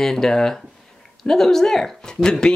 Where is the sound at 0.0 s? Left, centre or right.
Centre.